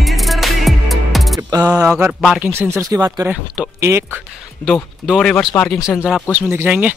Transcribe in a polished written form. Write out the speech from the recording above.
अगर parking sensors की बात करें तो एक, दो reverse parking sensor आपको इसमें दिख जाएंगे।